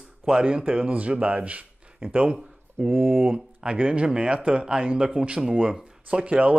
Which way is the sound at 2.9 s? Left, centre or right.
Right.